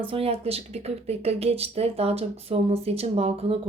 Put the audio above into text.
Sonra yaklaşık bir 40 dakika geçti. Daha çabuk soğuması için balkona